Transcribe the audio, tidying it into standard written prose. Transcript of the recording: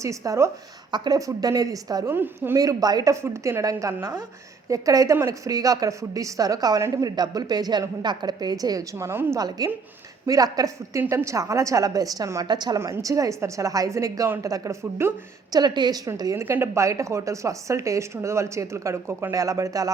ఇస్తారో అక్కడే ఫుడ్ అనేది ఇస్తారు. మీరు బయట ఫుడ్ తినడం కన్నా ఎక్కడైతే మనకి ఫ్రీగా అక్కడ ఫుడ్ ఇస్తారో, కావాలంటే మీరు డబ్బులు పే చేయాలనుకుంటే అక్కడ పే చేయొచ్చు మనం వాళ్ళకి. మీరు అక్కడ ఫుడ్ తినటం చాలా చాలా బెస్ట్ అనమాట. చాలా మంచిగా ఇస్తారు, చాలా హైజెనిక్గా ఉంటుంది అక్కడ ఫుడ్, చాలా టేస్ట్ ఉంటుంది. ఎందుకంటే బయట హోటల్స్లో అస్సలు టేస్ట్ ఉండదు, వాళ్ళ చేతులు కడుక్కోకుండా ఎలా పడితే అలా.